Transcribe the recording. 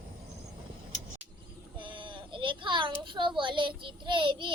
রেখা অংশ বলে। চিত্রে এবি।